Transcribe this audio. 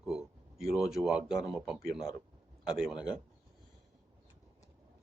ఈరోజు వాగ్దానము పంపి ఉన్నారు. అదేమనగా,